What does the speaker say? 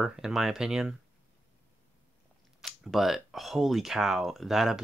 In my opinion. But holy cow, that episode.